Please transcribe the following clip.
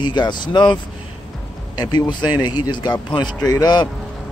He got snuffed, and people saying that he just got punched straight up.